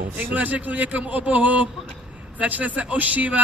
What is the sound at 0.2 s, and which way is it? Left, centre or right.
A man's voice, right.